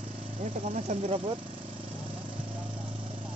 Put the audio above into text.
Ini tekannya Chandra.